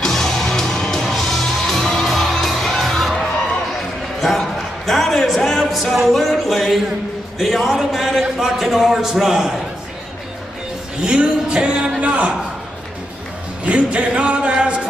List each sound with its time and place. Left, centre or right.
0.0 s music: centre
7.3 s a man's voice: centre
11.1 s music: centre
13.7 s a sound: right